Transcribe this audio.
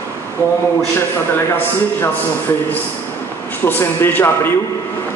Como chefe da delegacia, que já assim fez, estou sendo desde abril.